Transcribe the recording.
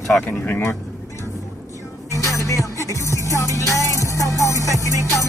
Talking to you anymore.